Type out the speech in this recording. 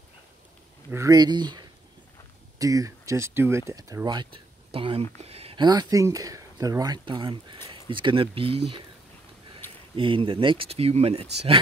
Ready to just do it at the right time. And I think the right time is gonna be in the next few minutes.